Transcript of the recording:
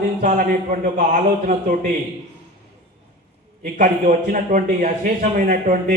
అందించాలనేటువంటి ఒక ఆలోచనతోటి ఇక్కడికి వచ్చినటువంటి అశేషమైనటువంటి.